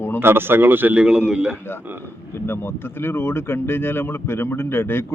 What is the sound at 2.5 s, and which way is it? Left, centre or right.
Speech, left.